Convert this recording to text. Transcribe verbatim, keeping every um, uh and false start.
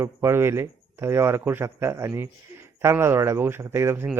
पळवेले, तर व्यवहार करू शकता. आणि चांगला जोडा बघू शकता, एकदम सिंगल.